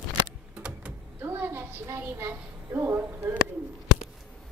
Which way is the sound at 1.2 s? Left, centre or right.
Right.